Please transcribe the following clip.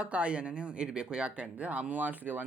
ಕಾಯಿಯನ್ನು ನೀವು ಇಡಬೇಕು. ಯಾಕೆಂದರೆ ಅಮಾವಾಸ್ಯೆಗೆ.